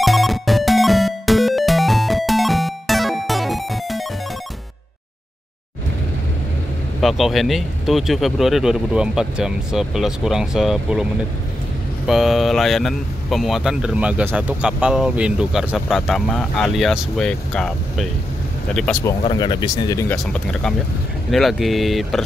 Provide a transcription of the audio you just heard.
Bakauheni, 7 Februari 2024 jam 11 kurang 10 menit. Pelayanan pemuatan dermaga 1 kapal Windu Karsa Pratama alias WKP. Jadi pas bongkar nggak ada bisnya, jadi nggak sempat ngerekam ya. Ini lagi.